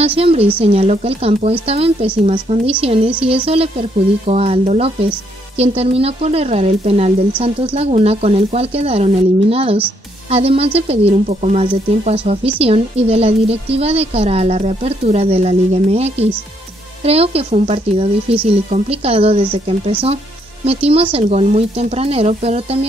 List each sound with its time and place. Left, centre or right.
0.0 s speech: right